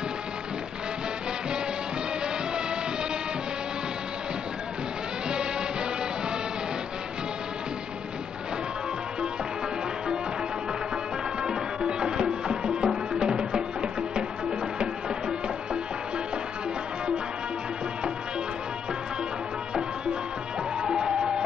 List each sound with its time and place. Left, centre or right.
11.4 s music: centre
20.8 s music: centre